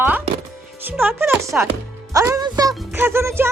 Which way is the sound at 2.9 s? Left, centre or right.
Right.